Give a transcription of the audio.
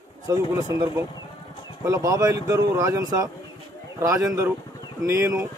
చదువుకున్న సందర్భం. వాళ్ళ బాబాయిలు ఇద్దరు రాజంస, రాజేందరు, నేను.